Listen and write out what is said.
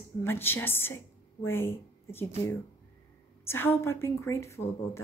majestic way that you do. So how about being grateful about that?